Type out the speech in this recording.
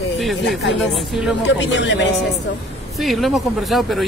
Sí, lo hemos ¿Qué opinión le merece esto? Sí, lo hemos conversado, pero